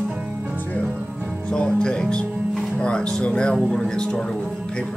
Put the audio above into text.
That's it. That's all it takes. All right, so now we're going to get started with the paper.